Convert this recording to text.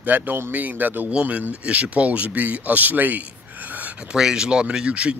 That don't mean that the woman is supposed to be a slave. And praise the Lord. Many of you treat